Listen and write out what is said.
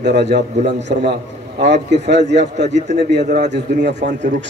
दराजात बुलंद फरमा। आपके फैज़ याफ्ता जितने भी हज़रात इस दुनिया फ़ानी से रुखसत।